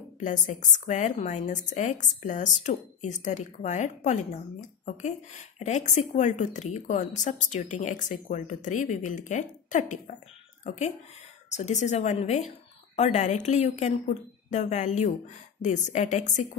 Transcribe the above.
Plus x square minus x plus 2 is the required polynomial. Okay, at x equal to 3, go on substituting x equal to 3, we will get 35. Okay, so this is a one way, or directly you can put the value this at x equal.